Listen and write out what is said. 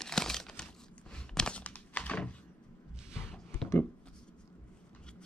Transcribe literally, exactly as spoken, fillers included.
Boop.